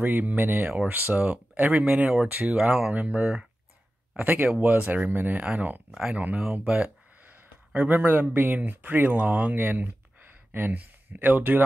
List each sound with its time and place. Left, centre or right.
0.0 s speech: right
5.0 s speech: right
5.9 s speech: centre
6.1 s speech: right
7.2 s a sound: right
8.0 s speech: right
9.6 s speech: right